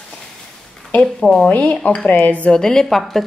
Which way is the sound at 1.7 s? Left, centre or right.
Left.